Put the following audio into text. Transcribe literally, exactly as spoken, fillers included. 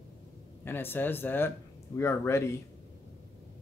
And it says that we are ready.